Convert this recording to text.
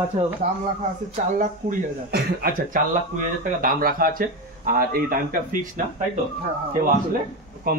আচ্ছা দাদা, দাম রাখা আছে 4,20,000। আচ্ছা, 4,20,000 টাকা দাম রাখা আছে। আর এই দামটা ফিক্স না, তাই তো? হ্যাঁ, কেউ আসলে কম।